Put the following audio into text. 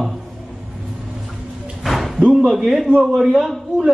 Dung bage dua wari ah ula.